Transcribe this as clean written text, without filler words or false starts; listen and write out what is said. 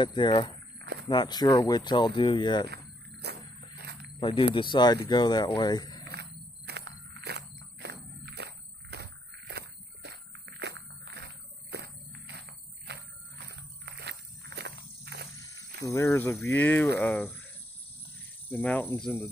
There. Not sure which I'll do yet, if I do decide to go that way. So there's a view of the mountains in the